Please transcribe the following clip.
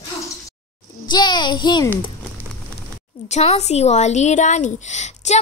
जय हिंद। झांसी वाली रानी।